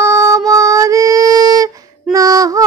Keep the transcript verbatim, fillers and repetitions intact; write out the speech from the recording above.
আমারে না।